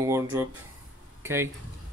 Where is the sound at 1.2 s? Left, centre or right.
Centre.